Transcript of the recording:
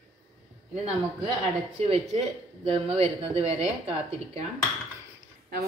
ഇനി നമുക്ക് അടച്ച് വെച്ച് ദമ്മ് വരുന്നത് വരെ കാത്തിരിക്കാം.